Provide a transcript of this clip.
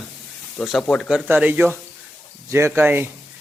તો સપોર્ટ કરતા રહીજો. જે કાંઈ.